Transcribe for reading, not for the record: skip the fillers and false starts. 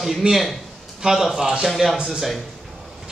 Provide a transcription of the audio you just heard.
平面它的法向量是谁？